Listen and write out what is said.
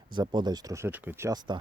Zapodać troszeczkę ciasta.